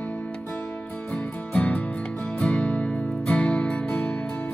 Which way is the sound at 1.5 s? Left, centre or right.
Left.